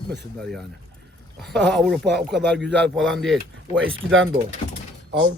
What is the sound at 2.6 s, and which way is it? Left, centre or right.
Speech, right.